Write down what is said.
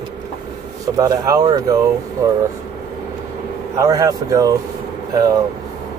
So about an hour ago, or hour and a half ago,